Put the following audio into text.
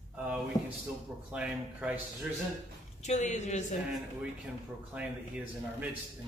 We can still proclaim Christ is risen. Truly is risen. And we can proclaim that he is in our midst.